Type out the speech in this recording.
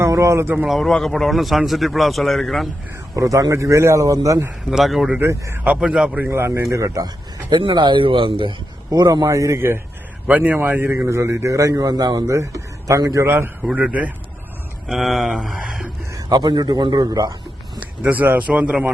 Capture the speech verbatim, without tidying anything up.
உருவாக்கத்தில் உருவாக்கப்படணும். Sun city பிளாஸில் இருக்கிறான். ஒரு தங்கச்சி வெளியால் வந்தான். இந்த ராக்க விட்டுட்டு அப்பம் சாப்பிட்றீங்களா அண்ணன்னு கேட்டான். என்னடா இது வந்து ஊரமாக இருக்கு, வன்னியமாக இருக்குன்னு சொல்லிட்டு இறங்கி வந்தான். வந்து தங்கச்சி ஒரு ஆள் விட்டுட்டு ஆஹ், அப்பம் சுட்டு கொண்டு இருக்கிறா. இந்த ச- சுதந்திரமான.